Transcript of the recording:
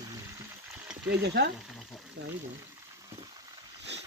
Kaya siya? Sabi ko.